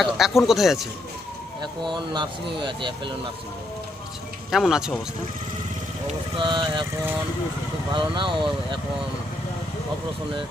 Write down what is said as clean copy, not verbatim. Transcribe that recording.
এখন কোথায় আছে? এখন নার্সিংহোমে আছে, অ্যাপোলো নার্সিংহোমে। কেমন আছে অবস্থা? অবস্থা এখন খুব ভালো না, ও এখন অপারেশনের।